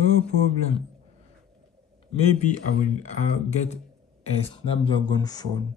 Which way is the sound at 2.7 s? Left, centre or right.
Left.